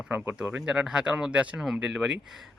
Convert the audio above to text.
Confirm করতে পারবেন। যারা ঢাকার মধ্যে আছেন হোম ডেলিভারি।